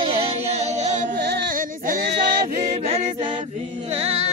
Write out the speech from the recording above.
Benisevi, Benisevi.